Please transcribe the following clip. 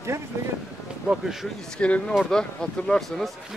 Bakın şu iskelenin orada hatırlarsanız.